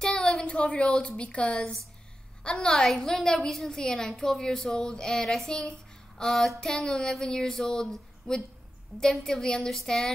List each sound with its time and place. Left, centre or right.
0.0 s speech: centre
2.4 s speech: centre